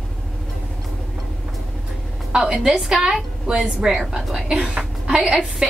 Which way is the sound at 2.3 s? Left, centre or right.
Centre.